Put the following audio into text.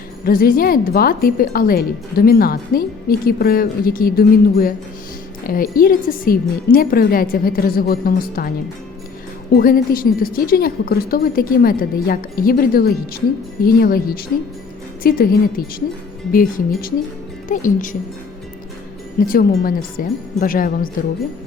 Розрізняють два типи алелів: домінантний, який домінує, і рецесивний, не проявляється в гетерозиготному стані. У генетичних дослідженнях використовують такі методи, як гібридологічний, генеалогічний, цитогенетичний, біохімічний та інші. На цьому у мене все. Бажаю вам здоров'я.